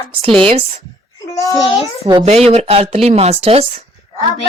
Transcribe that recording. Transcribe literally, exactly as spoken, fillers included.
Slaves, Slaves, obey your earthly masters. Obey.